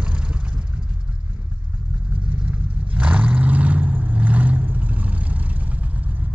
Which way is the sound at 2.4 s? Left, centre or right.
Right.